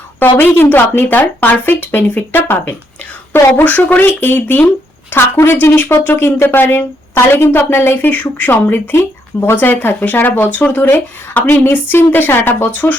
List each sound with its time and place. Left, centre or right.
0.2 s speech: left